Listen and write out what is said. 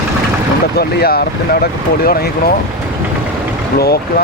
മുണ്ടക്കൊല്ലി യാറത്തിന്റെ അവിടെ പൊളി തുടങ്ങിക്കണോ. ബ്ലോക്ക്.